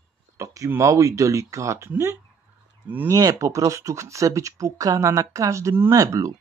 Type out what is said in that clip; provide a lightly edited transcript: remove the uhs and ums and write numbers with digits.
Taki mały i delikatny? Nie, po prostu chcę być płukana na każdym meblu.